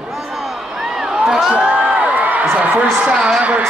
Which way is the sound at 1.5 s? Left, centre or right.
Right.